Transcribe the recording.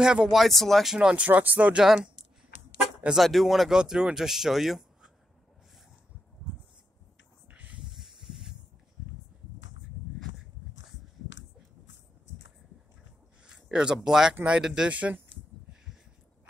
Have a wide selection on trucks though, John, as I do want to go through and just show you. Here's a Black Knight edition.